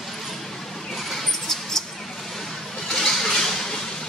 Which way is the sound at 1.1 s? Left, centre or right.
Centre.